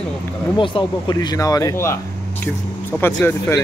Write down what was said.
Novo, galera. Vou mostrar o banco original ali. Vamos lá. Que, só pra dizer a diferença.